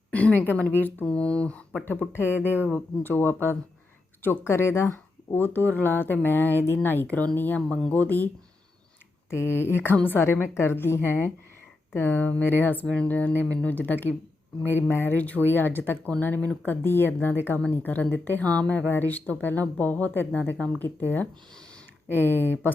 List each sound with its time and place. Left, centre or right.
0.1 s a woman's voice: left
1.0 s speech: centre
2.2 s speech: right
2.5 s a woman's voice: left
7.7 s speech: centre
8.0 s speech: left
9.3 s a woman's voice: left
15.4 s speech: left
18.4 s speech: centre
18.9 s a woman's voice: left